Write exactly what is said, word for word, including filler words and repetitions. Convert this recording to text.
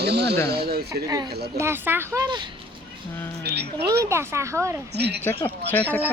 Belum ada. Udah sahur. Hmm. Ini udah sahur. Hmm, cakap, saya cakap.